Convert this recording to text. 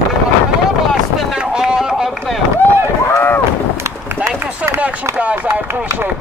There are more of us than there are of them. Thank you so much, you guys. I appreciate it.